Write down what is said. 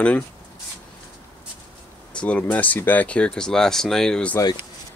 It's a little messy back here because last night it was like